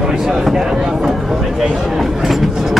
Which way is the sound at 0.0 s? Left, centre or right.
Centre.